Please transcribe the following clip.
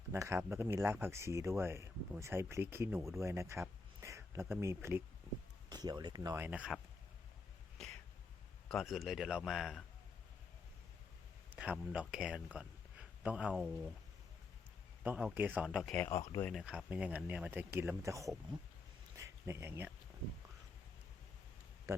นะครับ แล้วก็มีรากผักชีด้วย ผมใช้พริกขี้หนูด้วยนะครับ แล้วก็มีพริก เขียวเล็กน้อยนะครับ ก่อนอื่นเลยเดี๋ยวเรามา ทำดอกแคกันก่อน ต้องเอาเกสรดอกแคออกด้วยนะครับ ไม่อย่างนั้นเนี่ยมันจะกินแล้วมันจะขม เนี่ยอย่างเงี้ย ตอน